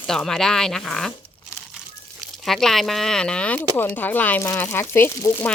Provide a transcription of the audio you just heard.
ต่อมาได้นะคะ ทักไลน์มานะ ทุกคนทักไลน์มาทัก Facebook มา